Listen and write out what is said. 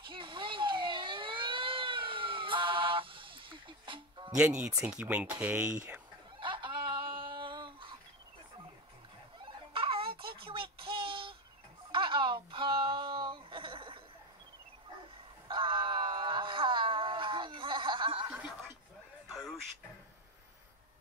Tinky Winky. Yenny Tinky Winky. Uh-oh. Uh-oh, Tinky Winky. Uh-oh, Po. Poosh.